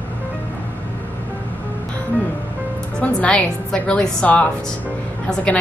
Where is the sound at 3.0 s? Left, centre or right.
Centre.